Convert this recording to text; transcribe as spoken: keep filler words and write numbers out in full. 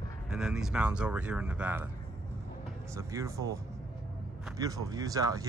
And then these mountains over here in Nevada. So beautiful, beautiful views out here.